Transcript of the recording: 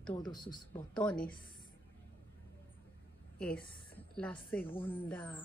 Todos sus botones. Es la segunda.